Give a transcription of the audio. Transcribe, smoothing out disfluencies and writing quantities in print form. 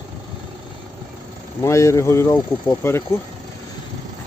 Має регулювання попереку.